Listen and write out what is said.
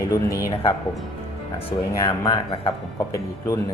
รุ่นนี้นะครับผม สวยงามมากนะครับผมก็เป็นอีกรุ่นหนึ่ง